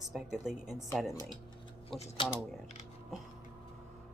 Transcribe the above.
Unexpectedly and suddenly, which is kind of weird.